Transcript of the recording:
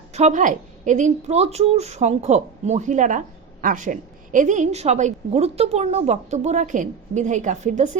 সভায় এদিন প্রচুর সংখ্যক মহিলারা আসেন। এদিন সবাই গুরুত্বপূর্ণ বক্তব্য রাখেন বিধায়িকা ফিরদৌসী।